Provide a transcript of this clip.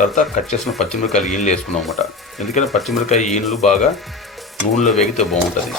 తర్వాత కట్ చేసిన పచ్చిమిరపకాయలు ఈనెలు వేసుకున్నాం అన్నమాట. ఎందుకంటే పచ్చిమిరపకాయ ఈనెలు బాగా నూనెలో వేగితే బాగుంటుంది.